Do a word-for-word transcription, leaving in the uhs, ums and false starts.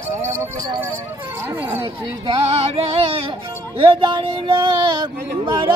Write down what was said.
સીધા રે એ જાણીને.